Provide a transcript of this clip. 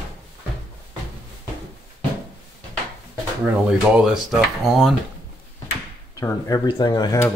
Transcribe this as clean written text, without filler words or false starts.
We're going to leave all this stuff on. Turn everything I have